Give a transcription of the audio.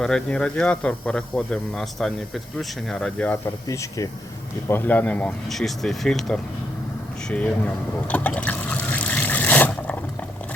Передній радіатор, переходимо на останнє підключення, радіатор пічки, і поглянемо чистий фільтр, чи є в ньому бруд.